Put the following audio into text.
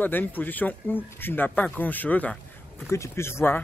Dans une position où tu n'as pas grand-chose pour que tu puisses voir.